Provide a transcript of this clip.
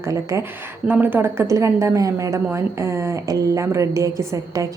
നമ്മൾ തുടക്കത്തിൽ കണ്ട മേമയുടെ മോൻ എല്ലാം റെഡിയാക്കി സെറ്റാക്കി.